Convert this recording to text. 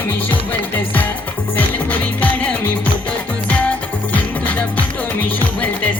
मी शोभल तसा. चल पोरी, काढ मी फोटो तुझा, घेईन तुझा फोटो मी शोभल तसा.